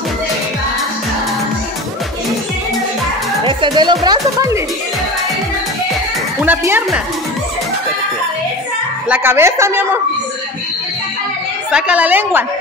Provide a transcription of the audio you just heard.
Ese es de los brazos, vale. Una pierna. La cabeza, mi amor. Saca la lengua.